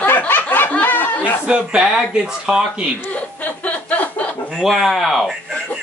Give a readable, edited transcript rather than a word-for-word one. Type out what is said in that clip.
It's the bag that's talking. Wow.